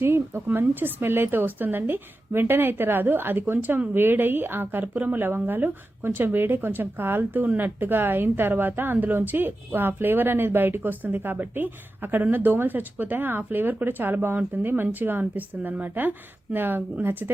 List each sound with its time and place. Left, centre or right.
0.0 s speech: right